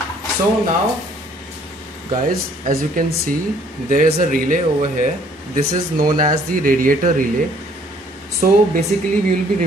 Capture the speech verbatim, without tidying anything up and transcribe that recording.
So now guys, as you can see, there is a relay over here. This is known as the radiator relay. So basically we will be